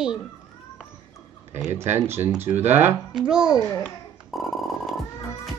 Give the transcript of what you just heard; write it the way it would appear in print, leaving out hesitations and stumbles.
Pay attention to the rule.